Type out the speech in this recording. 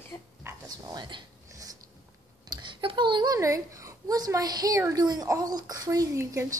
At this moment. You're probably wondering, what's my hair doing all crazy against